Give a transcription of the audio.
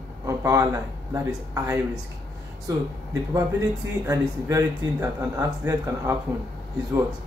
On power line, that is high risk. So the probability and the severity that an accident can happen is what?